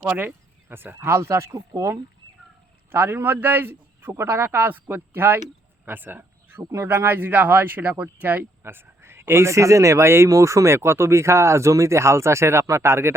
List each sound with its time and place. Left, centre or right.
0.0 s speech: right
6.6 s speech: right